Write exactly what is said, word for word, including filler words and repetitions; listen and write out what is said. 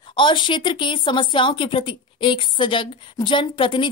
और क्षेत्र के समस्याओं के प्रति एक सजग जनप्रतिनिधि।